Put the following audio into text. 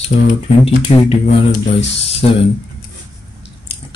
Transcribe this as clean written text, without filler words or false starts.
So 22 divided by 7.